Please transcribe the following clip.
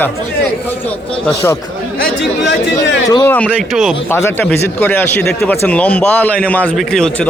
দর্শক চলুন আমরা একটু বাজারটা ভিজিট করে আসি। দেখতে পাচ্ছেন লম্বা লাইনে মাছ বিক্রি হচ্ছে।